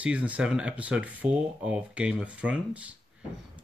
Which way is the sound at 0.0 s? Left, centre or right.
Centre.